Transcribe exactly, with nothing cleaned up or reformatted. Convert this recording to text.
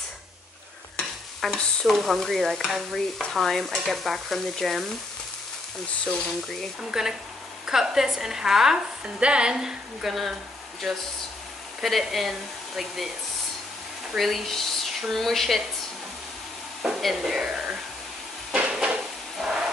I'm so hungry, like every time I get back from the gym, I'm so hungry. I'm gonna cut this in half and then I'm gonna just put it in like this. Really smush it in there.